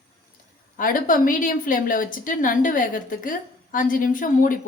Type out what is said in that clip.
அடுப்பை மீடியம் ஃப்ளேமில் வச்சுட்டு நண்டு வேகிறதுக்கு 5 நிமிஷம் மூடி.